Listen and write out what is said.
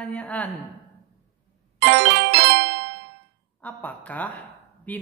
Pertanyaan, apakah